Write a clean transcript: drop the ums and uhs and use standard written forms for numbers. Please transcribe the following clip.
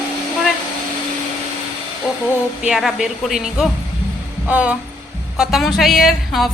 ওহো, পেয়ারা বের করিনি গো। ও কর্তামশাইয়ের।